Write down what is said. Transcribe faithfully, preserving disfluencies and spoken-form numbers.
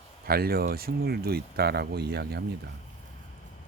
반려식물도 있다라고 이야기합니다.